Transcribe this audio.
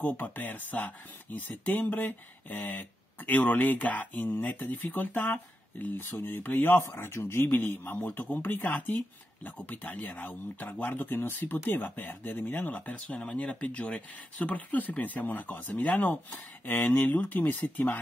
Coppa persa in settembre, Eurolega in netta difficoltà, il sogno dei playoff raggiungibili ma molto complicati. La Coppa Italia era un traguardo che non si poteva perdere, Milano l'ha perso nella maniera peggiore, soprattutto se pensiamo una cosa: Milano nelle ultime settimane